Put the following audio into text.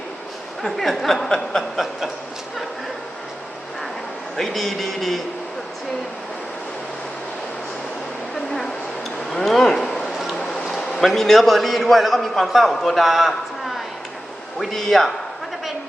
เฮ้ยดีดีดี สดชื่นเป็นไง อืมมันมีเนื้อเบอร์รี่ด้วยแล้วก็มีความซ่าของโซดา ใช่ค่ะ โอ้ยดีอ่ะ ก็จะเป็น